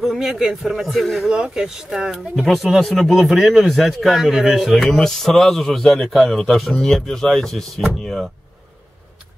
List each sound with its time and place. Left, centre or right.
0.0 s a man's voice: centre
4.9 s a man's voice: centre